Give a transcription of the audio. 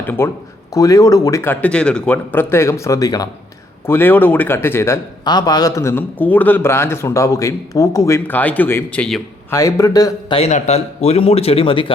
മാറ്റുമ്പോൾ കുലയോടുകൂടി കട്ട് ചെയ്തെടുക്കുവാൻ പ്രത്യേകം ശ്രദ്ധിക്കണം. കുലയോടുകൂടി കട്ട് ചെയ്താൽ ആ ഭാഗത്ത് നിന്നും കൂടുതൽ ബ്രാഞ്ചസ് ഉണ്ടാവുകയും പൂക്കുകയും കായ്ക്കുകയും ചെയ്യും. ഹൈബ്രിഡ് തൈ നട്ടാൽ ഒരു മൂട് ചെടി മതി.